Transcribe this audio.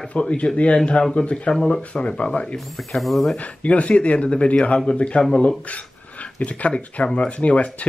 Footage at the end, how good the camera looks. Sorry about that, you've got the camera a little bit. You're going to see at the end of the video how good the camera looks. It's a Caddx camera, it's an EOS